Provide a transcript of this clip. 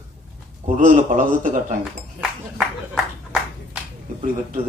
கொல்றதுல பல விதத்தை காட்டுறாங்க. இப்போ எப்படி வெட்டுறது.